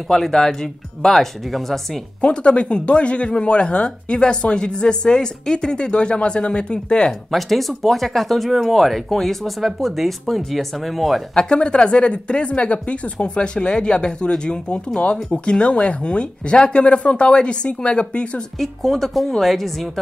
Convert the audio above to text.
Qualidade baixa, digamos assim. Conta também com 2 GB de memória RAM e versões de 16 e 32 de armazenamento interno, mas tem suporte a cartão de memória e com isso você vai poder expandir essa memória. A câmera traseira é de 13 megapixels com flash LED e abertura de 1.9, o que não é ruim. Já a câmera frontal é de 5 megapixels e conta com um LEDzinho.